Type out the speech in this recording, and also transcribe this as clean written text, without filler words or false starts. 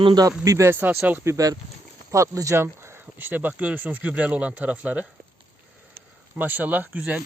Bunun da biber, salçalık biber, patlıcan. İşte bak görüyorsunuz gübreli olan tarafları. Maşallah güzel.